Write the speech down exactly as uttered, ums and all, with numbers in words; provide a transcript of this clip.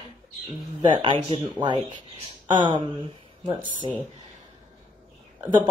that I didn't like. Um, let's see. The